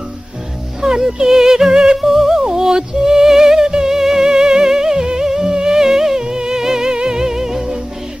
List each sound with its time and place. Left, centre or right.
0.7 s speech: right
2.0 s music: centre